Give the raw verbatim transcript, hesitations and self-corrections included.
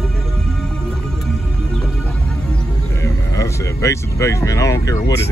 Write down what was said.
Yeah, man, I said base is base, man. I don't care what it